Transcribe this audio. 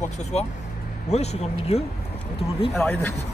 Quoi que ce soit? Oui, je suis dans le milieu automobile. Alors,